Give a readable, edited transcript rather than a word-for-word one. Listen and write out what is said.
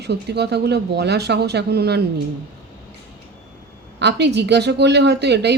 সত্যি কথাগুলো বলার সাহস এখন ওনার নেই। আপনি জিজ্ঞাসা করলে হয়তো এটাই।